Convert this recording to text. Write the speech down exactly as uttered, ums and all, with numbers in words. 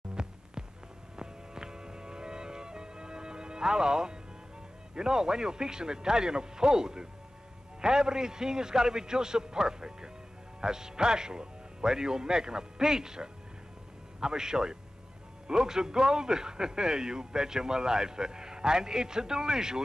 Hello. You know, when you fix an Italian food, everything has got to be just perfect. Especially when you're making a pizza. I'm gonna show you. Looks gold? You betcha my life. And it's a delicious.